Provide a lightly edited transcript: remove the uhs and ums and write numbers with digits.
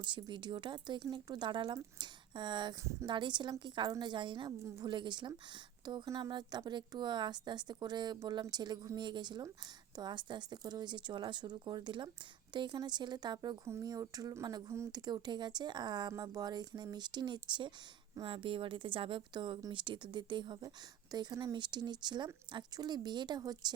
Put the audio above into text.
করছি ভিডিওটা। তো এখানে একটু দাঁড়ালাম, দাঁড়িয়েছিলাম কি কারণে জানি না, ভুলে গেছিলাম। তো ওখানে আমরা তারপরে একটু আস্তে আস্তে করে বললাম, ছেলে ঘুমিয়ে গেছিলাম, তো আস্তে আস্তে করে ওই যে চলা শুরু করে দিলাম। তো এখানে ছেলে তারপরে ঘুমিয়ে উঠল, মানে ঘুম থেকে উঠে গেছে। আর আমার বর এখানে মিষ্টি নিচ্ছে, বিয়ে বাড়িতে যাবে তো মিষ্টি তো দিতেই হবে। তো এখানে মিষ্টি নিচ্ছিলাম। অ্যাকচুয়ালি বিয়েটা হচ্ছে।